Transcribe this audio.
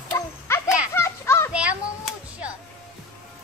I can touch. Oh, te amo mucho.